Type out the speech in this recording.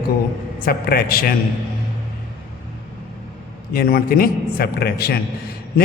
Subtraction. ಏನು ಮಾಡ್ತೀನಿ? Subtraction.